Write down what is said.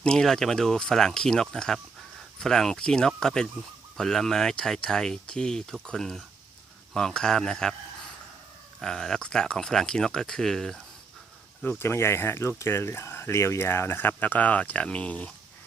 นี่เราจะมาดูฝรั่งขี้นกนะครับ ฝรั่งขี้นกก็เป็นผลไม้ไทยๆที่ทุกคน มองข้ามนะครับ ลักษณะของฝรั่งขี้นกก็คือ ลูกจะไม่ใหญ่ฮะลูกจะเรียวยาวนะครับ แล้วก็จะมี